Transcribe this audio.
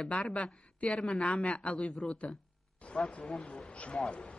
Barba ti armãnamea a lui vrutã. S-fatsi omlu shi moari.